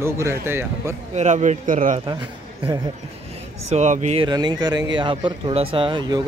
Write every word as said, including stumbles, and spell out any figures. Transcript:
लोग रहते हैं यहाँ पर। मेरा वेट कर रहा था। सो, अभी रनिंग करेंगे यहाँ पर, थोड़ा सा योगा।